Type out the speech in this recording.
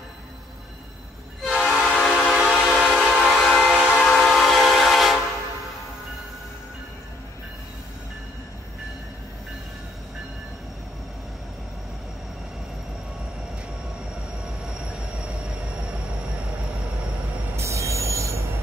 (no speech)